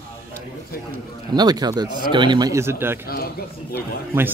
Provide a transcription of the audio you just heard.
Another card that's going in my Izzet deck. My